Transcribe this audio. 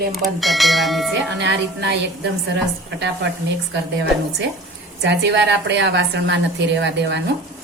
Flame બંધ કરી દેવાની છે અને આ રીતના એકદમ સરસ ફટાફટ મિક્સ કરી દેવાનું છે. ઝાઝી વાર આપણે આ વાસણમાં નથી રહેવા દેવાનું.